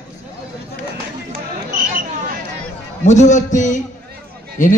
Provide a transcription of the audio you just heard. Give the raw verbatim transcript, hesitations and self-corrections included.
Mudivarthi.